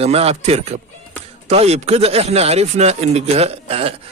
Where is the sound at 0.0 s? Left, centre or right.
Right.